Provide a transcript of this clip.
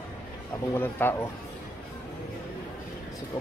Habang walang tao. So,